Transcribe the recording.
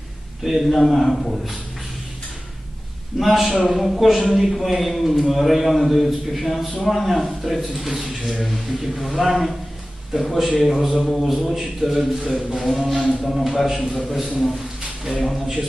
То є для мегаполісу. Наша, ну, кожен рік ми їм райони дають співфінансування 30 тисяч гривень по тій програмі. Також я його забув озвучити, видите, бо воно в мене там першим записано, я його на чисто.